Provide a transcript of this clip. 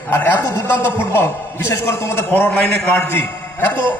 আর এত দুর্দান্ত ফুটবল, বিশেষ করে তোমাদের ফরওয়ার্ড লাইনে কার্জি এত।